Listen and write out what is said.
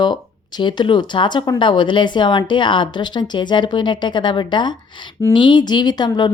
చేతులు చాచకుండా వదిలేసావంటే ఆ అదృష్టం చేజారిపోయినట్టే కదా బిడ్డ. నీ జీవితంలో.